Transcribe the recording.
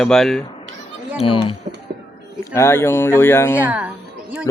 Bal. Ayan, oh. Ito, Ah, yung luyang. Luya. Yun.